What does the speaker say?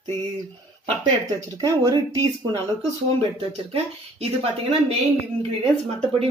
பட்டை எடுத்து வச்சுருக்கேன். ஒரு டீஸ்பூன் அளவுக்கு சோம்பு எடுத்து வச்சுருக்கேன். இது பார்த்தீங்கன்னா மெயின் இன்க்ரீடியன்ஸ். மற்றபடி